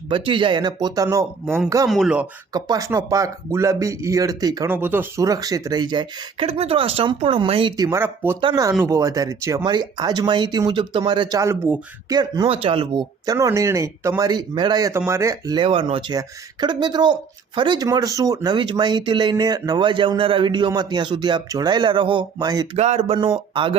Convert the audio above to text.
બચી જાય અને પોતાનો મોંઘા મૂલો કપાસનો પાક ગુલાબી ઈયળથી ઘણો બધો સુરક્ષિત રહી જાય. ખેડૂત મિત્રો, આ સંપૂર્ણ માહિતી મારા પોતાના અનુભવ આધારિત છે. અમારી આ જ માહિતી મુજબ તમારે ચાલવું કે ન ચાલવું તેનો નિર્ણય તમારી મેળાએ તમારે લેવાનો છે. ખેડૂત મિત્રો, ફરી જ મળશું નવી જ માહિતી લઈને નવા જ આવનારા વિડીયોમાં. ત્યાં સુધી આપ જોડાયેલા રહો, માહિતગાર બનો, આગળ.